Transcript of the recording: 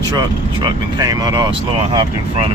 Truck then came out all slow and hopped in front of